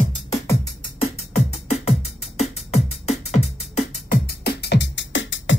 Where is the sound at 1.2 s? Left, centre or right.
Left.